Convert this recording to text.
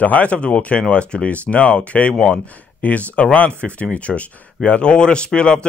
The height of the volcano actually is now K1 is around 50 meters. We had overspill of